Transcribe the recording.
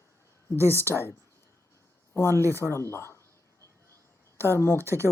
This type, only for Allah. তার মুখ থেকে।